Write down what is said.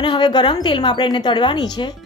અને હવે ગરમ તેલમાં આપણે એને તળવાની છે.